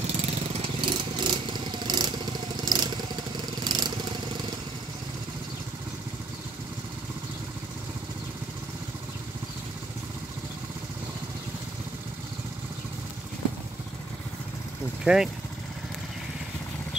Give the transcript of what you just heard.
Okay.